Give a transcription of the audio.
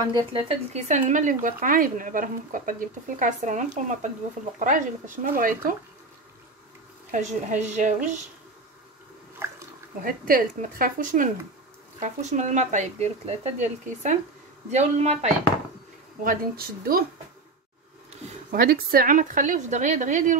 غندير 3 د الكيسان الماء اللي هو طايب، نعبرهم هكا طيبته في الكاسرونه، نتوما طيبوه في البقراج ولا فاش ما بغيتو. ها الجاوج وها الثالث، ما تخافوش منهم، ما تخافوش من الماء طايب. ديروا 3 ديال الكيسان ديال الماء طايب وغادي نتشدوه. وهذيك الساعة ما تخليوش دغيا دغيا ديروا.